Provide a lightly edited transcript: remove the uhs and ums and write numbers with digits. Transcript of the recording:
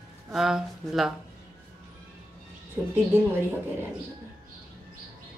अँ ल। छुट्टी दिन भरि हगेर।